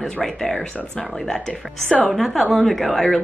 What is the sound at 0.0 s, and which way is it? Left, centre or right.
A woman's voice, centre.